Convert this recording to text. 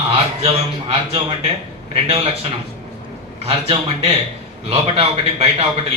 ఆర్జవం. ఆర్జవం అంటే రెండవ లక్షణం. ఆర్జవం అంటే లోపట ఒకటి బయట ఒకటి.